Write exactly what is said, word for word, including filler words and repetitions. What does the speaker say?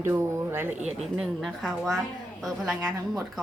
ดูรายละเอียดนิดนึงนะคะว่าเออพลังงานทั้งหมดเขา